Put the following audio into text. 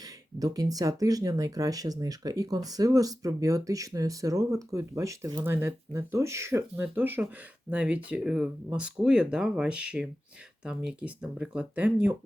До кінця тижня найкраща знижка. І консилер з пробіотичною сироваткою. Бачите, вона не то, що навіть маскує, да, ваші там якісь, наприклад, темні.